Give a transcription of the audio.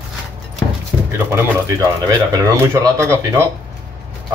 Y lo ponemos un ratito a la nevera, pero no mucho rato, que si no.